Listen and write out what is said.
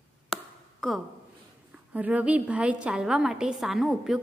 ક. રવિભાઈ ચાલવા માટે શાનો ઉપયોગ?